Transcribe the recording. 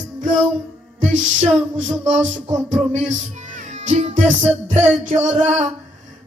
Não deixamos o nosso compromisso de interceder, de orar.